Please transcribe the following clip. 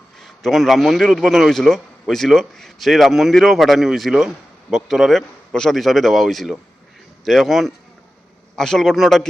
যখন রাম মন্দির উদ্বোধন হয়েছিল সেই রাম মন্দিরেও ফাটানি হয়েছিল, ভক্তরারে প্রসাদ হিসাবে দেওয়া হয়েছিল। তো এখন আসল ঘটনাটা।